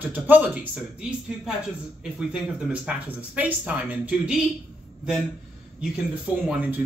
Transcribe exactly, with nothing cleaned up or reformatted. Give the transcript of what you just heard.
To topology. So these two patches, if we think of them as patches of space-time in two D, then you can deform one into